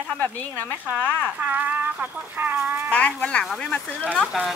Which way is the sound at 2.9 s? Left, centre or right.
Centre.